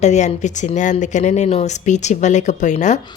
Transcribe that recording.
అనిపించింది. అందుకనే నేను స్పీచ్ ఇవ్వలేకపోయినా.